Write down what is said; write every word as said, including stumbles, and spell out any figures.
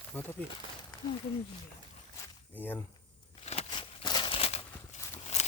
มาเถอะพี่ มันเป็นเหยียบ เนียน